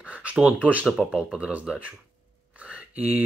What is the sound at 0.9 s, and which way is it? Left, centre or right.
Speech, centre.